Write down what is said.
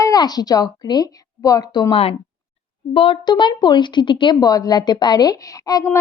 রাশিচক্রে বর্তমান পরিস্থিতিকে বদলাতে পারে।